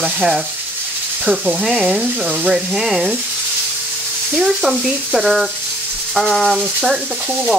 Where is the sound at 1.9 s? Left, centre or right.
Centre.